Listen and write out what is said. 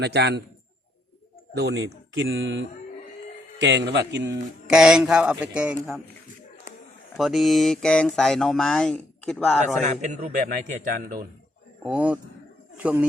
อาจารย์ โดนนี่กิน แกงหรือว่ากิน แกงครับ เอาไปแกงครับ พอดีแกงใส่หน่อไม้ คิดว่าอร่อย ลักษณะเป็นรูปแบบไหนที่อาจารย์โดน โอ้ ช่วงนี้